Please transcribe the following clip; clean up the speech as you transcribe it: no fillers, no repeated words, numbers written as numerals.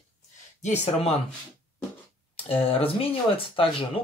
Здесь Роман разменивается также. Ну,